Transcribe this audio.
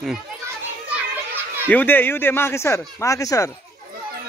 येऊ दे, येऊ दे, माग सर, माग सर.